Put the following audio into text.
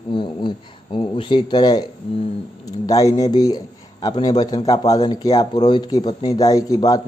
उसी तरह दाई ने भी अपने वचन का पालन किया। पुरोहित की पत्नी दाई की बात।